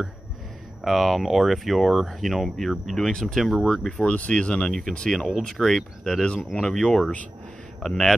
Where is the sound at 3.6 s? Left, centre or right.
Centre.